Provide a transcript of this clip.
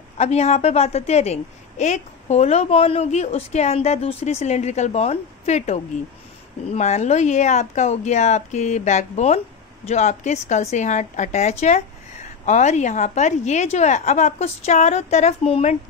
अब यहाँ पे बात आती है रिंग। एक होलो बोन होगी, उसके अंदर दूसरी cylindrical bone fit होगी। मान लो ये आपका हो गया आपकी बैकबोन जो आपके स्कल से यहाँ अटैच है, और यहाँ पर ये जो है, अब आपको चारों तरफ मूवमेंट।